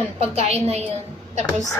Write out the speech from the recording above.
Pagkain na yun. Tapos,